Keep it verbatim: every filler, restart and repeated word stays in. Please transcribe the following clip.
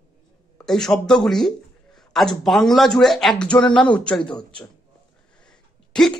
এই শব্দগুলি আজ বাংলা জুড়ে একজনের নামে উচ্চারিত হচ্ছে। ঠিক।